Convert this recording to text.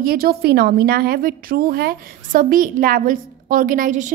ये जो फिनोमिना है वो ट्रू है सभी लेवल्स ऑर्गेनाइजेशन।